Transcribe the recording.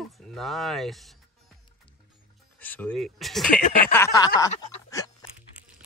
Nice. Sweet. Just kidding.